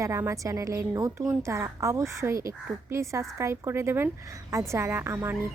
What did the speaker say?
যারা আমার চ্যানেলে নতুন তারা অবশ্যই একটু প্লিজ সাবস্ক্রাইব করে দেবেন, আর যারা আমার